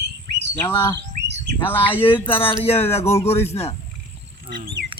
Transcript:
খেলা খেলা আইয়ে তারা ইয়ে গোল করিস না।